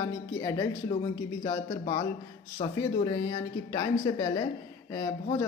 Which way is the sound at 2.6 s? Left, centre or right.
Left.